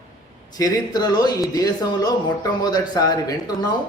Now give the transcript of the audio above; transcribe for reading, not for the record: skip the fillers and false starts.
చరిత్రలో ఈ దేశంలో మొట్టమొదటిసారి వింటున్నాం.